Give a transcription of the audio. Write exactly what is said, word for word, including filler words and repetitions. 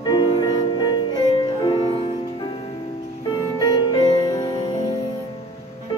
For a perfect daughter can it be?